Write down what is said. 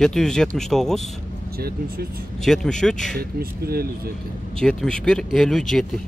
779. 73. 73. 71 57. 71 57.